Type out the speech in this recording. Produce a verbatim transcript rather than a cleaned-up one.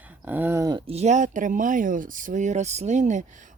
Е, Я тримаю свої рослини.